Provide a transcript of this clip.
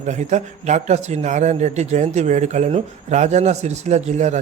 గ్రహీత doctor C Narayana Reddy జయంతి వేడుకలను రాజన్న సిరిసిల్ల జిల్లా.